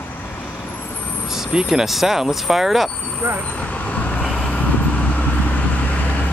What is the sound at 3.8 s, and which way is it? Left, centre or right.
Vehicle, left.